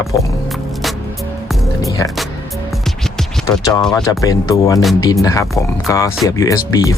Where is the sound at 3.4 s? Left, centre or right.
Centre.